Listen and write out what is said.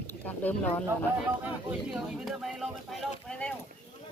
อากาศเริ่มร้อนแล้วนะคะ